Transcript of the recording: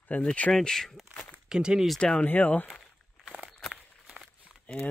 Then the trench continues downhill, and